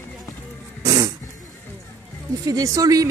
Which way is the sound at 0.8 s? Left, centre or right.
Right.